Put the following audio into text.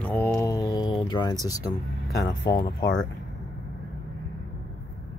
Old drying system kind of falling apart.